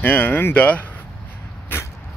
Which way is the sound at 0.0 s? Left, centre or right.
Left.